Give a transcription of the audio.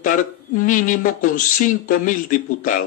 Mínimo con 5.000 diputados.